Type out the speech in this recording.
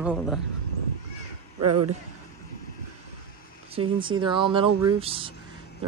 The road. So you can see they're all metal roofs. They're